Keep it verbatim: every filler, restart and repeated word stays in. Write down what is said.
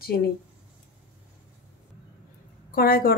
চিনি। কড়াই গরম।